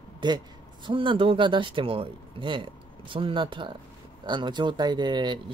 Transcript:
で、そんな動画出してもね、そんな状態で。